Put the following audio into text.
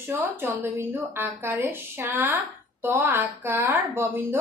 চন্দ্রবিন্দু আকারে সা, ত আকার ববিন্দু।